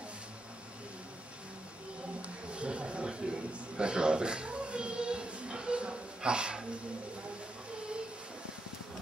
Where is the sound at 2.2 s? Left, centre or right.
Right.